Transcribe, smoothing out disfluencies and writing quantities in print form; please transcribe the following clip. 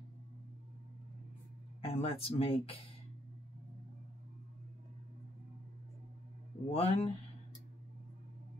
And let's make one.